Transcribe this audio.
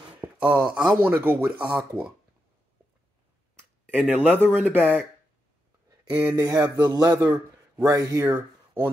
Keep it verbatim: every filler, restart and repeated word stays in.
Uh, I wanna go with aqua. And they're leather in the back, and they have the leather right here on